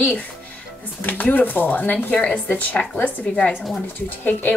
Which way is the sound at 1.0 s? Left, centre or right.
Left.